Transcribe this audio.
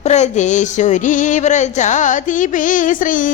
വ്രജേശ്വരി വ്രജാധിപേ Shri.